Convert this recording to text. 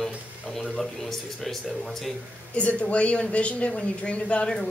I'm one of the lucky ones to experience that with my team. Is it the way you envisioned it when you dreamed about it, or